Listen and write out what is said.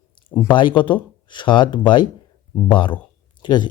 By কত? 7/12, ঠিক আছে।